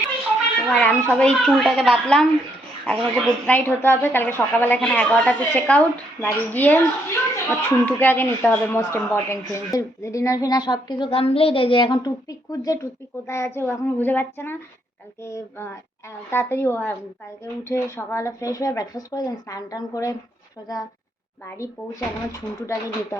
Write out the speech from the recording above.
এবার আমি সবাই চুলটাকে বাঁধলাম। এখন হচ্ছে গুড নাইট হতে হবে। কালকে সকালবেলা এখানে 11টাতে চেক আউট। বাড়ি গিয়ে আমার ছুন্টুকে আগে নিতে হবে, most important thing. Dinner ফিনার সব কিছু কমপ্লিট। এই যে এখন টুথপিক খুঁজছে, টুথপিক কোথায় আছে ও এখন খুঁজে পাচ্ছে না। কালকে তাড়াতাড়ি ও কালকে উঠে সকালে ফ্রেশ হয়ে ব্রেকফাস্ট করে দেন স্নান টান করে সোজা বাড়ি পৌঁছে এখন আমার ছুন্টুটাকে নিতে হবে।